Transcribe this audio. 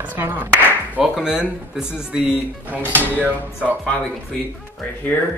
What's going on? Welcome in. This is the home studio. It's all finally complete right here.